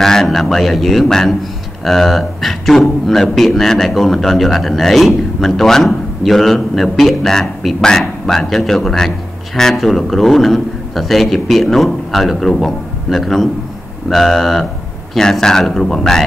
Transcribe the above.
ន ដើម្បីឲ្យយើងបានជួបនៅពាក្យណាដែលកូនមិនទាន់យល់អត្ថន័យ មិនទាន់យល់នៅពាក្យដែលពិបាក។ បាទ អញ្ចឹងចូលកូនអាចឆាតសួរលោកគ្រូ និងសរសេរជាពាក្យនោះឲ្យលោកគ្រូបងនៅក្នុងផ្ញើសារឲ្យលោកគ្រូផងដែរ។